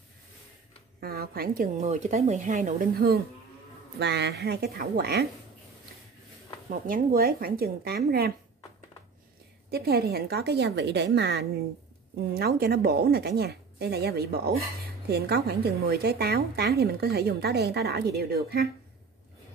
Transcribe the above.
Khoảng chừng 10 cho tới 12 nụ đinh hương và hai cái thảo quả. Một nhánh quế khoảng chừng 8 gram. Tiếp theo thì Hạnh có cái gia vị để mà nấu cho nó bổ nè cả nhà. Đây là gia vị bổ. Thì Hạnh có khoảng chừng 10 trái táo. Táo thì mình có thể dùng táo đen, táo đỏ gì đều được ha.